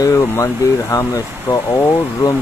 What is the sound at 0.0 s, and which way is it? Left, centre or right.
Speech, left.